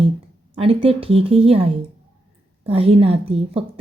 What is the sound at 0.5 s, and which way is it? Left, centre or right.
A woman's voice, right.